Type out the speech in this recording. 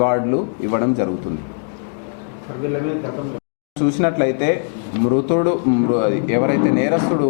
అవార్డులు ఇవ్వడం జరుగుతుంది. చూసినట్లయితే మృతుడు ఎవరైతే నేరస్తుడు.